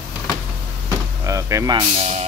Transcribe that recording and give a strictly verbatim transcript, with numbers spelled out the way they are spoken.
À, cái màng.